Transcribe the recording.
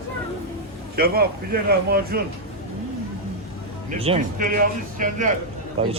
Kebap, pide, lahmacun. Nefis tereyağlı İskender. Kardeşim.